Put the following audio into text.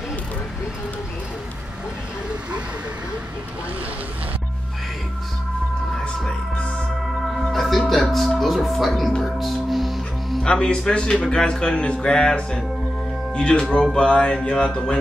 Legs. Nice legs. I think those are fighting words. I mean, especially if a guy's cutting his grass and you just roll by and yell out the window.